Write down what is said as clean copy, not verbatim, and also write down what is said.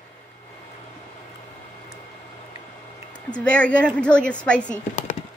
It's very good up until it gets spicy.